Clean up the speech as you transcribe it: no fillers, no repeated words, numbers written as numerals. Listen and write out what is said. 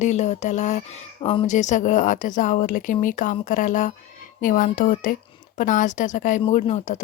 दिलं त्याला, म्हणजे सगळं त्याचं आवरलं की मी काम करायला निवांत होते. पण आज त्याचा काही मूड नव्हता.